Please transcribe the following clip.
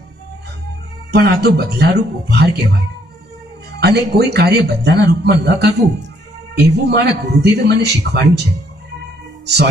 પણ આ તો બદલારૂપ ઉપહાર કહેવાય અને કોઈ કાર્ય બદલાના રૂપમાં ન કરવું એવું મારા ગુરુદેવે મને શીખવાડ્યું છે.